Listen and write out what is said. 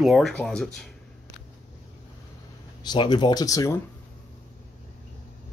Large closets, slightly vaulted ceiling.